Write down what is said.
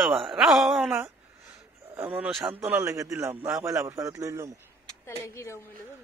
রাহ না, মনে সান্ত্বনা লেগে দিলাম, না পাইলে আবার ফেরত লইলাম। তাহলে কিরকম হইলো?